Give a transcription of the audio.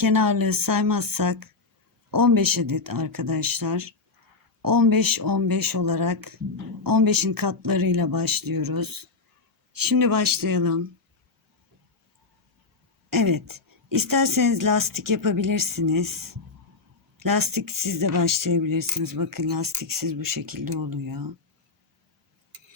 Kenarlığı saymazsak 15 adet arkadaşlar. 15 15 olarak 15'in katlarıyla başlıyoruz. Şimdi başlayalım. Evet, isterseniz lastik yapabilirsiniz. Lastiksiz de başlayabilirsiniz. Bakın lastiksiz bu şekilde oluyor.